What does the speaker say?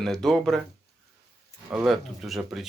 Недобре. Але тут уже причина.